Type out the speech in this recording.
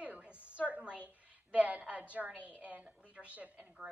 Has certainly been a journey in leadership and growth.